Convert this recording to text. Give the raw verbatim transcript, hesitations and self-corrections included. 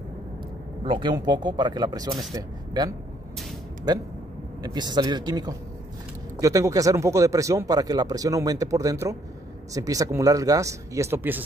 Bloqueo un poco para que la presión esté. ¿Vean? ¿Ven? Empieza a salir el químico. Yo tengo que hacer un poco de presión para que la presión aumente por dentro. Se empieza a acumular el gas y esto empieza a